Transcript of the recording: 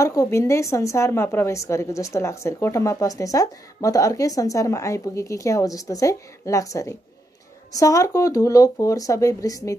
अर्को भिन्दै संसारमा प्रवेश गरेको जस्तो लाग्छ अरे। कोठामा पस्ने साथ म त अर्कै संसारमा आइपुगेँ कि क्या हो जस्तो चाहिँ लाग्छ अरे। सहरको धुलो फोहोर सबै विस्मृत।